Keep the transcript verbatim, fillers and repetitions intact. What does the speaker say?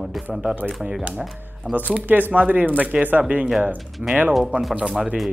டிஃப்ரெண்ட்டாக ட்ரை பண்ணியிருக்காங்க. அந்த சூட் கேஸ் மாதிரி இருந்த கேஸை அப்படியே இங்கே மேலே ஓப்பன் பண்ணுற மாதிரி.